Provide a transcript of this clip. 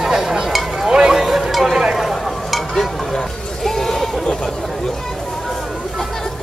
応援よろしくお願いします。